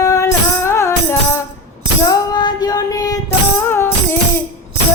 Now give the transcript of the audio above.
લાલા, જવા દ્યો ને તમે.